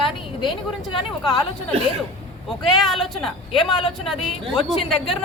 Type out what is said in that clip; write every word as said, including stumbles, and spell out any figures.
కానీ దేని గురించి కానీ ఒక ఆలోచన లేదు. ఒకే ఆలోచన. ఏం ఆలోచన అది? వచ్చిన దగ్గర.